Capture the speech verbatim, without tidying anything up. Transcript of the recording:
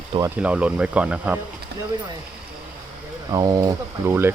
ตัวที่เราลนไว้ก่อนนะครับ เอารูเล็ก